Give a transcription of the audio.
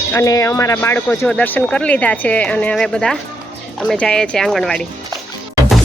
અને અમારા બાળકો જો દર્શન કરી લીધા છે અને હવે બધા અમે જઈએ છીએ આંગણવાડી.